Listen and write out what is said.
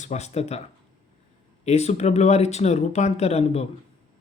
స్వస్థత, యేసుప్రభుల వారు ఇచ్చిన రూపాంతర అనుభవం.